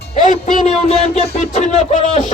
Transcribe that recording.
এই তিন ইউনিয়নকে বিচ্ছিন্ন করা।